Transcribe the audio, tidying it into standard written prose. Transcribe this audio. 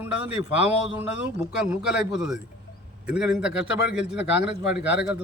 ఉండదు, నీ farm house ఉండదు, ముక్కలు ముక్కలు అయిపోతుంది అది. ఎందుకంటే ఇంత కష్టపడి గెలిచిన కాంగ్రెస్ పార్టీ కార్యకర్తలు.